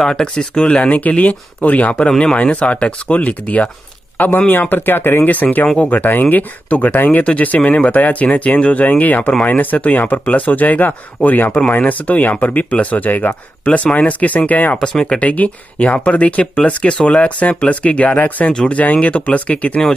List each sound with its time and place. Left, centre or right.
0.0 s speech: centre
15.2 s speech: left